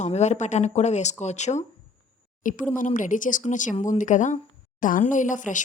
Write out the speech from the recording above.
స్వామివారి పటానికి కూడా వేసుకోవచ్చు. ఇప్పుడు మనం రెడీ చేసుకున్న చెంబు ఉంది కదా, దానిలో ఇలా ఫ్రెష్.